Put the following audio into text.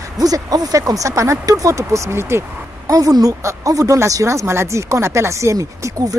On vous fait comme ça pendant toute votre possibilité. On vous donne l'assurance maladie qu'on appelle la CMU, qui couvre.